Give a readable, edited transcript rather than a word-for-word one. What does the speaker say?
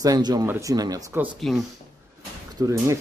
Sędzią Marcinem Jackowskim, który nie